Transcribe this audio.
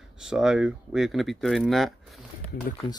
So we're going to be doing that. Looking.